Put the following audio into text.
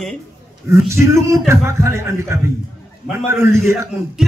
Si lu mu def ak xale handicapé yi, man maa doon liggéey ak moom.